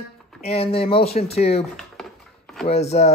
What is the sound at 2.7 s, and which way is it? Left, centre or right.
Speech, left.